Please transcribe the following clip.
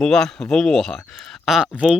Була волога. А волога.